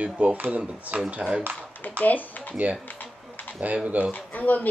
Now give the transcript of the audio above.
Do both of them at the same time. Like this? Yeah. Now here we go. I'm going to be.